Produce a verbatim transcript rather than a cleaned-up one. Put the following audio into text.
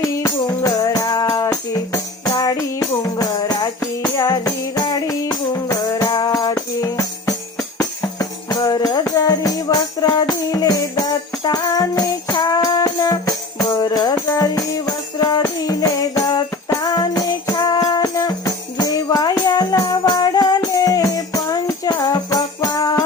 घुंगराची, गाडी घुंगराची आली, गाडी घुंगराची. बर जरी वस्त्र दिले दत्ताने छान, बर जरी वस्त्र दिले दत्ताने छान, जेवायला वाढले पंच पक्वान.